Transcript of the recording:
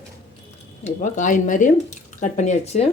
இப்போ காயின் மாதிரி கட் பண்ணியாச்சு.